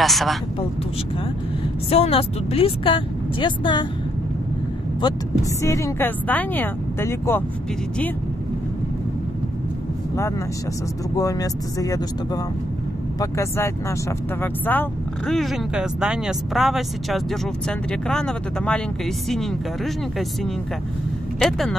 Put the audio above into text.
Болтушка. Все у нас тут близко, тесно. Вот серенькое здание далеко впереди. Ладно, сейчас я с другого места заеду, чтобы вам показать наш автовокзал. Рыженькое здание справа. Сейчас держу в центре экрана. Вот это маленькое синенькое, рыженькое, синенькое. Это